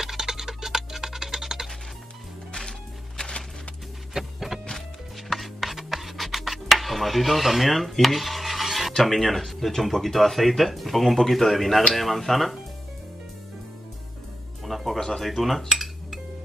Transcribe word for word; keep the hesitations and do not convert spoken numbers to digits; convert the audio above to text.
Tomatito también y champiñones. Le echo un poquito de aceite, le pongo un poquito de vinagre de manzana, unas pocas aceitunas.